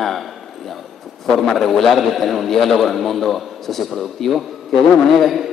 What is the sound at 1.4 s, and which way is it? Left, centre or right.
A man's voice, centre.